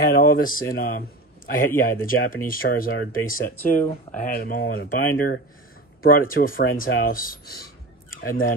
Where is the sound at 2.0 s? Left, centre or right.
Left.